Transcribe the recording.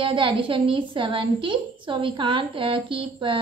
Here the addition is 70, so we can't keep